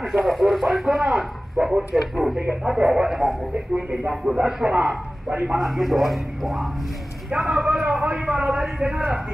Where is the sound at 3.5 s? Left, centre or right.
Centre.